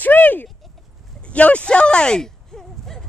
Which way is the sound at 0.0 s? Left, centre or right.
Left.